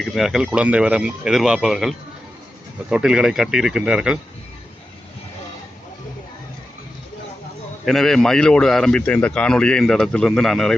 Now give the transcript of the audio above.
இருக்கிறார்கள். குழந்தை வரம் எதிர்பார்ப்பவர்கள் தொட்டில்களை கட்டியிருக்கின்றார்கள். எனவே மயிலோடு ஆரம்பித்த இந்த காணொலியை இந்த இடத்திலிருந்து நான் நிறைவு.